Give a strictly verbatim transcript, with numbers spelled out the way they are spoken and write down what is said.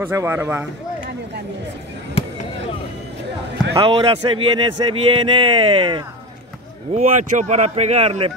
José Barba. Ahora se viene, se viene. Guacho para pegarle.